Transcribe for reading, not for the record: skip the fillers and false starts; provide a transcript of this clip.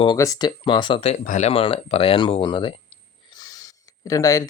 August മാസത്തെ ഫലമാണ് പറയാൻ പോകുന്നത്. 2000.